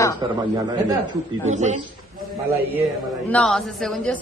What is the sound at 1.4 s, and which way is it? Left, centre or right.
Speech, right.